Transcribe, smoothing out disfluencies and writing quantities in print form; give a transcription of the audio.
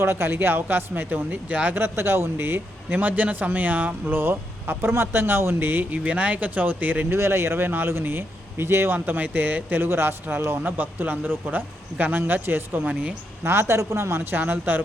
కూడా కలిగే అవకాశం అయితే ఉంది. జాగ్రత్తగా ఉండి నిమజ్జన సమయంలో అప్రమత్తంగా ఉండి ఈ వినాయక చవితి 2024ని విజయవంతమైతే తెలుగు రాష్ట్రాల్లో ఉన్న భక్తులందరూ కూడా ఘనంగా చేసుకోమని నా తరపున, మన ఛానల్ తరపున.